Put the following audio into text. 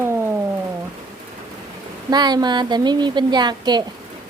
ได้มาแต่ไม่มีปัญญาแกะ